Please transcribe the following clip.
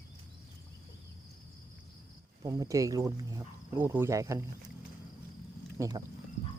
ผมมาเจออีกรูนึงครับรูใหญ่คันครับ นี่ครับ